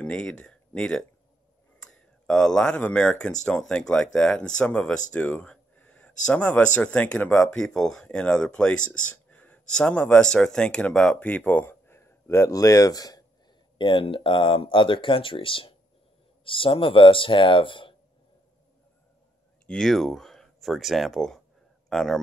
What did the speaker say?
Need it. A lot of Americans don't think like that, and some of us do. Some of us are thinking about people in other places. Some of us are thinking about people that live in other countries. Some of us have you, for example, on our